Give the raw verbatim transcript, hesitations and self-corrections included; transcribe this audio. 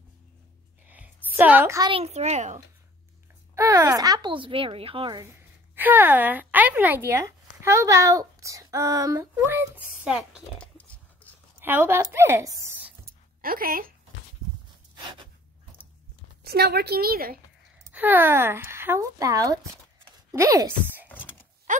So, it's not cutting through. Uh, This apple's very hard. Huh, I have an idea. How about, um, one second. How about this? Okay. It's not working either. Huh, how about this?